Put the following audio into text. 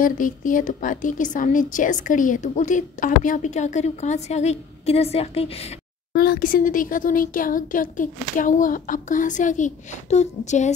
देखती है तो पाती है कि सामने जैस खड़ी है। तो बोलती है आप यहाँ पे क्या कर रही हो, कहाँ से आ गई, किधर से आ गई, बोला किसी ने देखा तो नहीं, क्या क्या क्या, क्या हुआ, आप कहाँ से आ गई। तो जैस।